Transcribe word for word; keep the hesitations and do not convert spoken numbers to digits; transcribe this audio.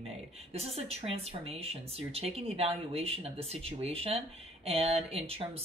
Made. This is a transformation. So you're taking evaluation of the situation, and in terms